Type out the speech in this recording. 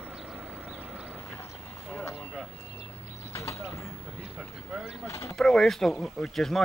Prvo isto će.